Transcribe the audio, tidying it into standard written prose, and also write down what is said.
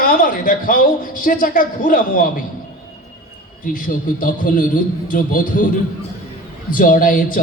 আমারে দেখাও, সে চাকা ঘুরামো আমি। কৃষক তখন রুদ্র বধূর জড়ায়।